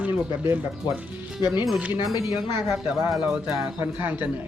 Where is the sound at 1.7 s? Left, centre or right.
Right.